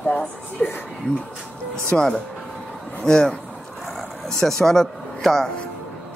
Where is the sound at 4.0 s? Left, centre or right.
Centre.